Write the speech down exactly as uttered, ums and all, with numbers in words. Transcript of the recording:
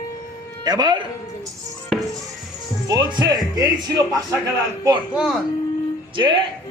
এবার বলছে এই ছিল পাশা খেলার পণ, কোন যে।